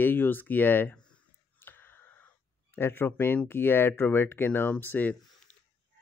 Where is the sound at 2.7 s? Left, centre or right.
Left.